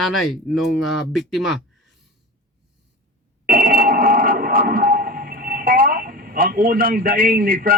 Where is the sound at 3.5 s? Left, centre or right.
Right.